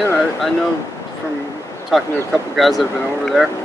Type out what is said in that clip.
I know from talking to a couple guys that have been over there.